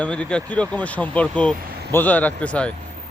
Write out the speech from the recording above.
America কী রকমের সম্পর্ক বজায় রাখতে চায়।